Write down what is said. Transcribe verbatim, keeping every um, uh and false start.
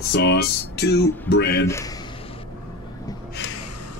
Sauce, two bread.